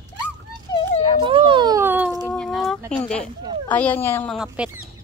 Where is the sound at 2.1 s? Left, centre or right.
Centre.